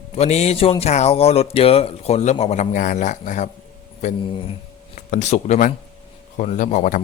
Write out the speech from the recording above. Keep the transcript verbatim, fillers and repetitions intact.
วันนี้ช่วงเช้าก็รถเยอะคนเริ่มออกมาทำงานแล้วนะครับ เป็น วันศุกร์ด้วยมั้ง คนเริ่มออกมาทำ